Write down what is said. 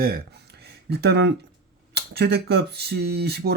일단은 최대값이 15.